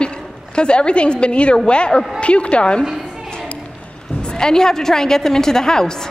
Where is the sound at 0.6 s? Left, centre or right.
Left.